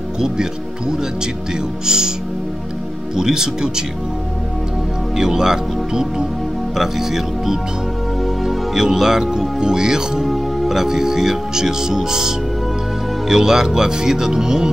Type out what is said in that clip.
Cobertura de Deus. Por isso que eu digo, eu largo tudo para viver o tudo. Eu largo o erro para viver Jesus. Eu largo a vida do mundo.